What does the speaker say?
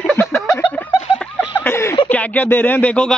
क्या क्या दे रहे हैं देखो।